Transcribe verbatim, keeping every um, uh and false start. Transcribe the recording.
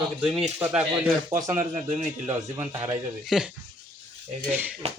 দুই মিনিট কথা বললে পচানোর জন্য দুই মিনিট লস, জীবনটা হারাই যাবে। এই যে।